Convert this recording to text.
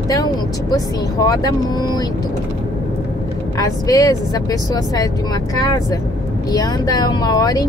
Então, tipo assim, roda muito. Às vezes a pessoa sai de uma casa e anda 1h30.